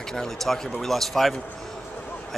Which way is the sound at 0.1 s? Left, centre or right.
Centre.